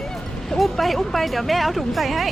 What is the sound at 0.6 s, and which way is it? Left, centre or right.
Speech, centre.